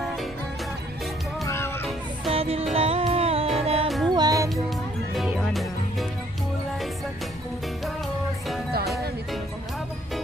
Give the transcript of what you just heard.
Sa dilaw na buwan. Ayun, ah. Tayo, nandito na.